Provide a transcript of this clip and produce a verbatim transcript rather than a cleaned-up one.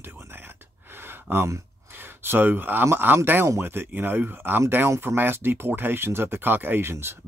Doing that. Um, so I'm, I'm down with it, you know. I'm down for mass deportations of the Caucasians.